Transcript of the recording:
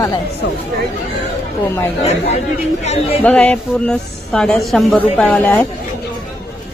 वाला आहे. ओ my God, बघा, हे पूर्ण साड्या 100 रुपयावाल्या आहेत.